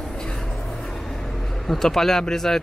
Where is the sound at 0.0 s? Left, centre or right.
Centre.